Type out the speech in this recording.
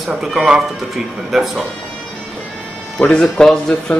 Have to come after the treatment, that's all. What is the cost difference?